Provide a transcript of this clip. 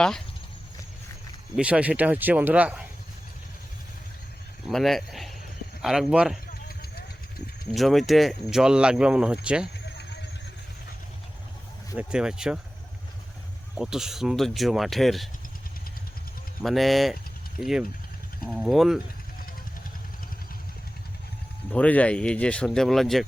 বিষয় সেটা হচ্ছে বন্ধুরা, মানে আরেকবার জমিতে জল লাগবে মনে হচ্ছে। দেখতে পাচ্ছ কত সৌন্দর্য মাঠের, মানে এই যে মন ভরে যায় এই যে সন্ধ্যাবেলার যে।